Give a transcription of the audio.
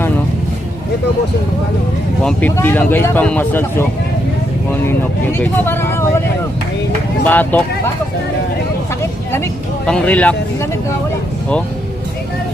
Ano? Ito, bossing, magkano? 150 lang guys, pang massage oh. On and off niya guys. Batok. Sakit, lamig. Pang relax. Lamig, nawawala. Oh.